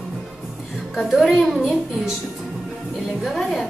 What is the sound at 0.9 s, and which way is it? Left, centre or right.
Speech, centre.